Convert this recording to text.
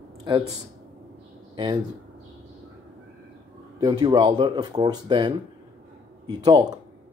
And Deontay Wilder, of course, then he talked.